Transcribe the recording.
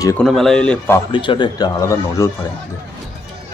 যে কোনো মেলায় এলে পাপড়ি চাটে একটা আলাদা নজর পড়ে আমাদের।